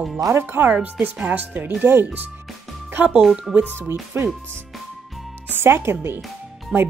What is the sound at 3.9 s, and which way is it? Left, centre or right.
Speech, right.